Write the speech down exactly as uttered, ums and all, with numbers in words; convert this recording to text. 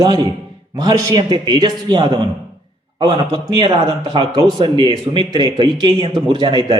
ಉದಾರಿ, ಮಹರ್ಷಿಯಂತೆ ತೇಜಸ್ವಿಯಾದವನು. ಅವನ ಪತ್ನಿಯರಾದಂತಹ ಕೌಸಲ್ಯೆ, ಸುಮಿತ್ರೆ, ಕೈಕೇಯಿ ಅಂತ ಮೂರು ಜನ ಇದ್ದಾರೆ.